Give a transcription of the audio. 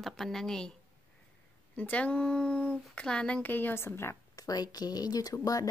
តែប៉ុណ្្នឹងឯង។អញ្ចឹងខ្លាហ្នឹងគេយកសម្រាប់ធ្វើអីគេ YouTuber។